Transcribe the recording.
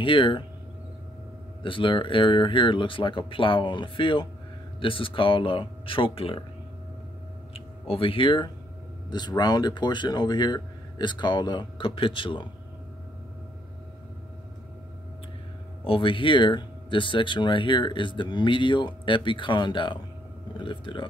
Here, this little area here looks like a plow on the field. This is called a trochlear. Over here, this rounded portion over here is called a capitulum. Over here, this section right here is the medial epicondyle. Let me lift it up.